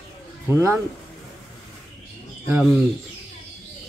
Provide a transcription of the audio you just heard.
শুনলাম।